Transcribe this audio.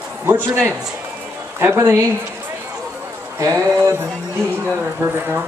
What's your name? Ebony. Ebony. Together in perfect harmony.